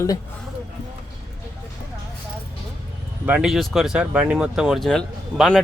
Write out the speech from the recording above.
బండి చూసుకోరు సార్, బండి మొత్తం ఒరిజినల్. బాగా.